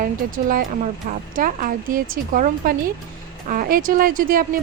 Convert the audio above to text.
কারেন্টের চুলায় আমার ভাতটা, আর দিয়েছি গরম পানি। আর এই চুলায় যদি আপনি